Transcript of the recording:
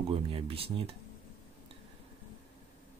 Другой мне объяснит.